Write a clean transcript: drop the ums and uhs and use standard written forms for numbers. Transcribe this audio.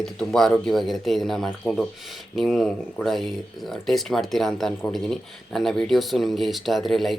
ಇದು ತುಂಬ ಆರೋಗ್ಯವಾಗಿರುತ್ತೆ. ಇದನ್ನು ಮಾಡಿಕೊಂಡು ನೀವು ಕೂಡ ಈ ಟೇಸ್ಟ್ ಮಾಡ್ತೀರಾ ಅಂತ ಅಂದ್ಕೊಂಡಿದ್ದೀನಿ. ನನ್ನ ವೀಡಿಯೋಸು ನಿಮಗೆ ಇಷ್ಟ ಆದರೆ ಲೈಕ್.